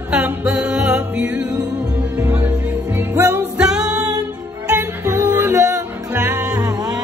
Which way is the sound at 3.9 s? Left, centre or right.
Right.